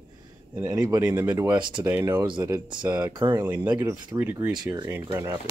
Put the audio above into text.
And anybody in the Midwest today knows that it's currently -3 degrees here in Grand Rapids.